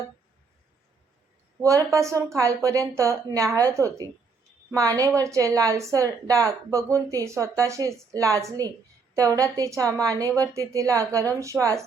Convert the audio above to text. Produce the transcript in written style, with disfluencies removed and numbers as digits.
वरपासून खालपर्यंत न्याहाळत होती. मानेवरचे लालसर डाग बघून ती स्वतःशीच लाजली. तेवढ्यात तिच्या मानेवरती तिला गरम श्वास.